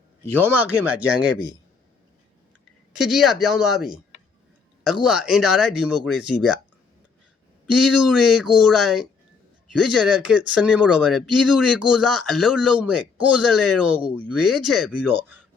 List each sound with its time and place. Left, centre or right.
0.4 s speech: centre
2.9 s speech: centre
7.7 s speech: centre